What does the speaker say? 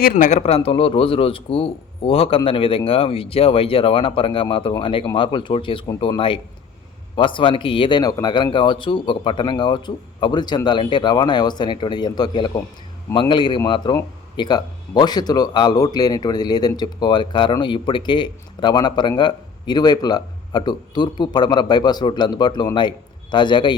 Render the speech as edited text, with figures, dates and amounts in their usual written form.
నగర ప్రాంతంలో రోజు రోజుకు ఊహకందని విధంగా విద్య, వైద్య, రవాణా పరంగా మాత్రం అనేక మార్పులు చోటు చేసుకుంటూ ఉన్నాయి. వాస్తవానికి ఏదైనా ఒక నగరం కావచ్చు, ఒక పట్టణం కావచ్చు, అభివృద్ధి చెందాలంటే రవాణా వ్యవస్థ అనేటువంటిది ఎంతో కీలకం. మంగళగిరి మాత్రం ఇక భవిష్యత్తులో ఆ లోటు లేనటువంటిది లేదని చెప్పుకోవాలి. కారణం, ఇప్పటికే రవాణా పరంగా ఇరువైపులా అటు తూర్పు పడమర బైపాస్ రోడ్లు అందుబాటులో ఉన్నాయి. తాజాగా.